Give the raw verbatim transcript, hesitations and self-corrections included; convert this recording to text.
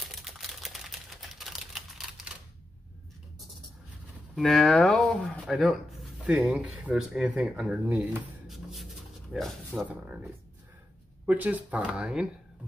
Now, I don't think there's anything underneath. Yeah, there's nothing underneath, which is fine.